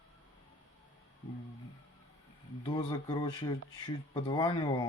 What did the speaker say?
Доза, короче, чуть подванивала.